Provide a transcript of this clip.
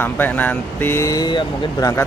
Sampai nanti ya mungkin berangkat.